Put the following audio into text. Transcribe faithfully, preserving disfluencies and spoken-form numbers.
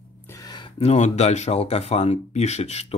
Но дальше Алкофан пишет, что